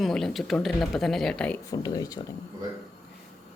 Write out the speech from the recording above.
മൂലം ചുട്ടുകൊണ്ടിരുന്നപ്പോൾ തന്നെ ചേട്ടായി ഫുഡ് കഴിച്ചു തുടങ്ങി.